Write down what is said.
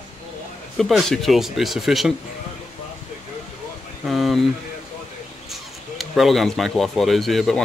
The basic tools will be sufficient. Rattleguns make life a lot easier, but